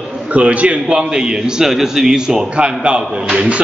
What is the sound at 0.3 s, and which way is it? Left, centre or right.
A man's voice, right.